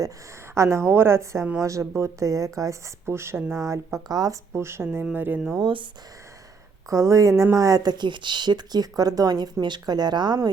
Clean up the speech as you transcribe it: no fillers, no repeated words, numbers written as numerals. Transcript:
Ангора, це може бути якась вспушена альпака, вспушений мерінос. Коли немає таких чітких кордонів між кольорами.